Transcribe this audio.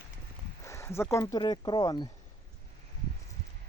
За контури крони.